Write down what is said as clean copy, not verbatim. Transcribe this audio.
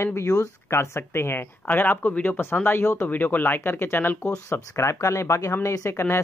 भी यूज़ कर सकते हैं। अगर आपको वीडियो पसंद आई हो तो वीडियो को लाइक करके चैनल को सब्सक्राइब कर लें। बाकी हमने इसे करना है।